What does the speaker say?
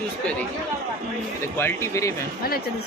చూసుకో ఇది. అది క్వాలిటీ వేరే మ్యామ్.